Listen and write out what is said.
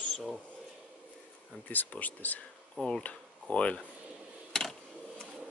So, and this was this old coil.